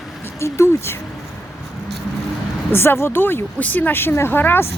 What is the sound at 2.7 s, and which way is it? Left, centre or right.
Speech, left.